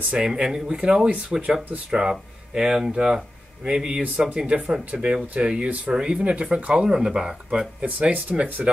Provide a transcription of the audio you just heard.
Same, and we can always switch up the strap and maybe use something different to be able to use for even a different color on the back, but it's nice to mix it up.